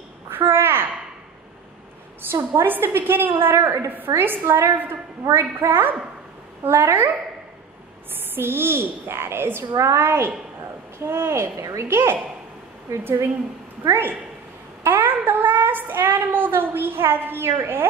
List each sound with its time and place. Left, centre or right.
0.3 s babbling: right
2.5 s a woman's voice: right
3.5 s a woman's voice: right
4.1 s a woman's voice: right
6.6 s a woman's voice: right
8.4 s a woman's voice: right
9.8 s a woman's voice: right
10.0 s speech: right
14.9 s child singing: right